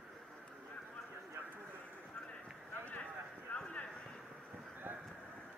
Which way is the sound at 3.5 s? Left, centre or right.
Left.